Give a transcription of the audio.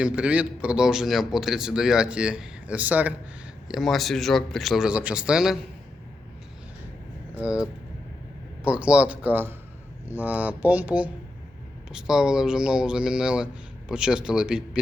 Всім привіт! Продовження по 39 SR Yamaha Jog. Прийшли вже запчастини. Прокладка на помпу поставили вже нову, замінили, почистили.